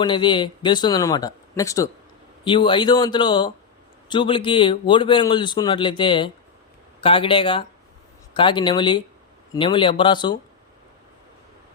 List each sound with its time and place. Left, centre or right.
0.0 s a man's voice: centre